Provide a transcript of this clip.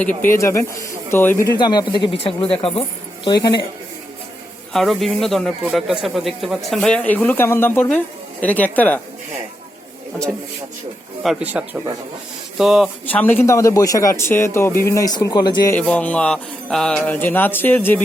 পেয়ে যাবেন। তো এই ভিডিওতে আমি আপনাদেরকে বিছাগুলো দেখাবো। তো এখানে আরো বিভিন্ন ধরনের প্রোডাক্ট আছে, আপনারা দেখতে পাচ্ছেন। ভাইয়া, এগুলো কেমন দাম পড়বে? এটা কি একতারা? হ্যাঁ। আচ্ছা। 700। পার পিস 700 টাকা। তো সামনে কিন্তু আমাদের বৈশাখ আসছে, তো বিভিন্ন স্কুল কলেজে এবং যে নাচের যে